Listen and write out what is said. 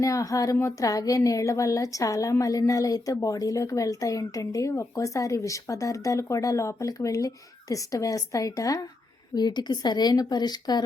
ఆహారము, త్రాగే నీళ్ల వల్ల చాలా మలినాలు అయితే బాడీలోకి వెళ్తాయంటండి. ఒక్కోసారి విష పదార్థాలు కూడా లోపలికి వెళ్ళి తిష్ట వేస్తాయట. వీటికి సరైన పరిష్కారం.